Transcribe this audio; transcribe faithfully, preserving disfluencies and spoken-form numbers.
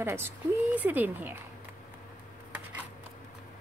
Gonna squeeze it in here.